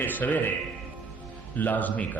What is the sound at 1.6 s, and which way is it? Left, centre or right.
Speech, left.